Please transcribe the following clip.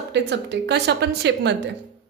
चपटे चपटे कशा पण शेपमध्ये.